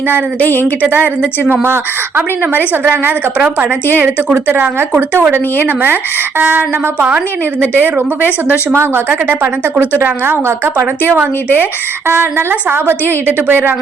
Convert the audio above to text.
மீனா இருந்துட்டு என்கிட்ட தான் இருந்துச்சு மாமா அப்படின்ற மாதிரி சொல்றாங்க. அதுக்கப்புறம் பணத்தையும் எடுத்து கொடுத்துட்றாங்க. கொடுத்த உடனேயே நம்ம பாண்டியன் இருந்துட்டு ரொம்பவே சந்தோஷமா அவங்க அக்கா கிட்ட பணத்தை கொடுத்துட்றாங்க. அவங்க அக்கா பணத்தையும் வாங்கிட்டு நல்லா சாபத்தையும் இட்டுட்டு போயிடுறாங்க.